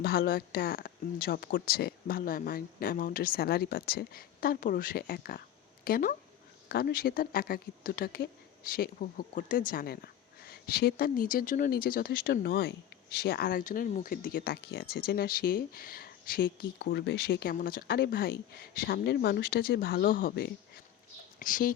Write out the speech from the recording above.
ভালো একটা জব করছে, ভালো অ্যামাউন্টের স্যালারি পাচ্ছে, তারপরও সে একা। কেন? কারণ সে তার একাকিত্বটাকে সে উপভোগ করতে জানে না। সে তার নিজের জন্য নিজে যথেষ্ট নয়, সে আরেকজনের মুখের দিকে তাকিয়ে আছে যে না সে সে কী করবে, সে কেমন আছে। আরে ভাই, সামনের মানুষটা যে ভালো হবে সেই।